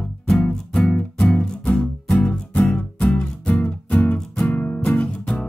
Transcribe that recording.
(no speech)